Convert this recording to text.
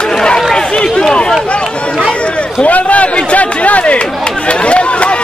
Jugá al rugby, Chachi, dale.